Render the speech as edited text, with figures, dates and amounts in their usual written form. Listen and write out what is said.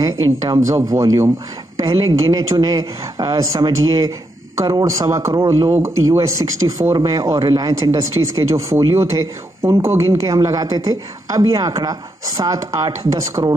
In terms of volume. पहले गिने चुने समझिए करोड़ 1.25 करोड़ लोग US 64 में और रिलायंस इंडस्ट्रीज के जो फोलियो थे उनको गिन के हम लगाते थे। अब ये आंकड़ा 7, 8, 10 करोड़।